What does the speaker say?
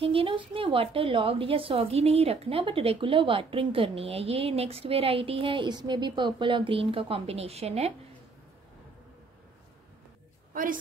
देखेंगे ना उसमें वाटर लॉग्ड या सॉगी नहीं रखना, but regular watering करनी है। ये नेक्स्ट वेराइटी है, इसमें भी पर्पल और ग्रीन का कॉम्बिनेशन है। और।